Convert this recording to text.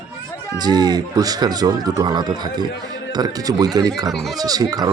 যে পরিষ্কার জল দুটো আলাদা থাকে, তার কিছু বৈজ্ঞানিক কারণ আছে। সেই কারণ।